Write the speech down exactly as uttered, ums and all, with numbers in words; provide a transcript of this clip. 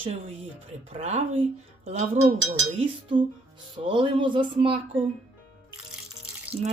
Овочевої приправи, лаврового листу, солимо за смаком.